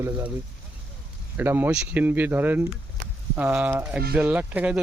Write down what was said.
চলে যাবে। এটা মহিষ কিনবি ধরেন 1-1.5 লাখ টাকায়।